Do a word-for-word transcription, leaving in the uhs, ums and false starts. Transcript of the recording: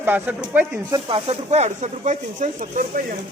बासष्ट रुपये, तीनशे पासष्ट रुपये, अडुसष्ट रुपये, तीनशे सत्तर रुपये.